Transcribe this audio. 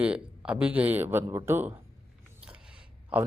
ಅಬಿಗೈ ಬಂದ್ಬಿಟ್ಟು.